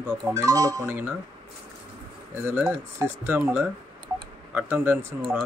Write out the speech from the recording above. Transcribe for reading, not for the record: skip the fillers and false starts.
பார்ப்போம். மெனுவில் போனீங்கன்னா இதில் சிஸ்டமில் அட்டண்டன்ஸ்னு ஒரு